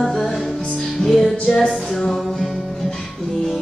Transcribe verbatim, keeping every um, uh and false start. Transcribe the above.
Others, you just don't need.